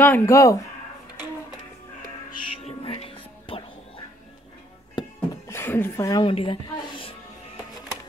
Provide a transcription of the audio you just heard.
Gun, go. Shoot him right in his butthole. Fine, I won't do that.